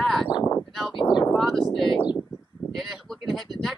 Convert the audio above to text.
And that'll be for your Father's Day. And then looking ahead to next.